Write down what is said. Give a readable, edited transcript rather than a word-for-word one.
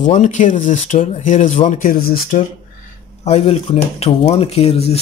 1K resistor. Here is 1K resistor. I will connect 1K resistor.